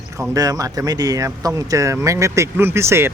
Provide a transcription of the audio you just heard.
ของเดิมอาจจะไม่ดีนะครับ ต้องเจอ magnetic รุ่นพิเศษ